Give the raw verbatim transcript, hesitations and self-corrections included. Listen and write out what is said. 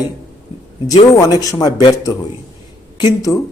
যেও অনেক সময় ব্যর্থ হই, কিন্তু।